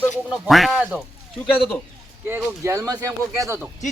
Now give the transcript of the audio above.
કોકનો phone આવ્યો હતો. શું કહેતો હતો? કે કોક જેલમાં છે એમ કોક કહેતો હતો.